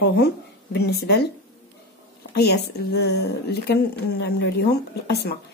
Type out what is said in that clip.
بالنسبة للقياس اللي كنعملوا ليهم القسمة.